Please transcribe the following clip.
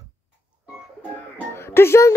Er zijn